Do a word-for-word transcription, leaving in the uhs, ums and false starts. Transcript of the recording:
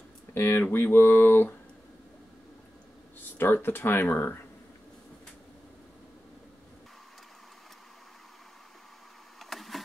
And we will start the timer.